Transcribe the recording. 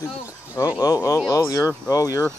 Oh, you're.